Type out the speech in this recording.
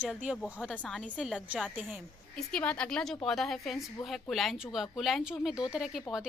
जल्दी और बहुत आसानी से लग जाते हैं। इसके बाद अगला जो पौधा है फ्रेंड्स वो है कुलांचू का। कुलांचू में दो तरह के पौधे